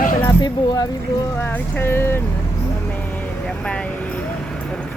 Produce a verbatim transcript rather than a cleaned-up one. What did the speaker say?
เวลาพี่บัวพี่บัวพี่ชื่นเมย์เดี๋ยวไป คน